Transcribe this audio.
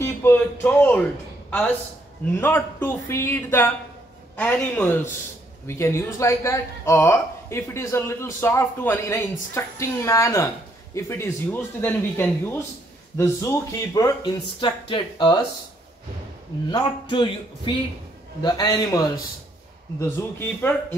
Zookeeper told us not to feed the animals. We can use like that. Or if it is a little soft one in an instructing manner, if it is used, then we can use the zookeeper instructed us not to feed the animals. The zookeeper